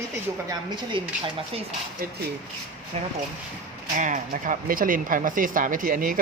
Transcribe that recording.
นี่ติดอยู่กับยางมิชลิน Primacy 3 ST นะครับผม นะครับมิชลิน Primacy 3 ST อันนี้ก็